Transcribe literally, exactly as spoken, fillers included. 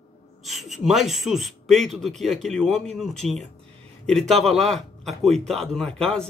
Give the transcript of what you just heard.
Mais suspeito do que aquele homem não tinha. Ele estava lá, acoitado na casa.